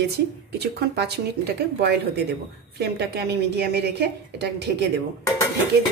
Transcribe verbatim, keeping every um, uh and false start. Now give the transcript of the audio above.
দিয়েছি। কিছুক্ষণ পাঁচ মিনিট এটাকে বয়েল হতে দেবো। ফ্লেমটাকে আমি মিডিয়ামে রেখে এটা ঢেকে দেবো। ঢেকে।